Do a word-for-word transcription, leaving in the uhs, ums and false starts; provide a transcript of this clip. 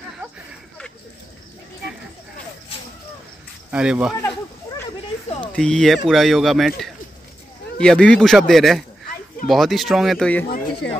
अरे वाह, तो ये है पूरा योगा मैट। ये अभी भी पुशअप दे रहे हैं, बहुत ही स्ट्रांग है तो ये।